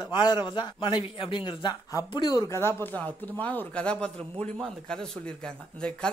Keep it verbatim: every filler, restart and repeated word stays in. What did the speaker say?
வாழறவ தான் மனைவி அப்படிங்கிறது தான். அப்படி ஒரு கதாபாத்திரம், அற்புதமான ஒரு கதாபாத்திரம் மூலியமா அந்த கதை சொல்லியிருக்காங்க. இந்த கதை.